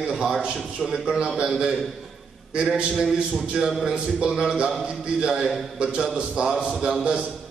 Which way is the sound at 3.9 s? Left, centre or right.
Right.